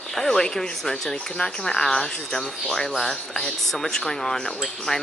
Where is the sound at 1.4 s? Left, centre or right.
Centre.